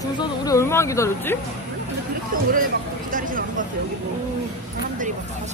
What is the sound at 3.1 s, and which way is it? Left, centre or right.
Speech, right.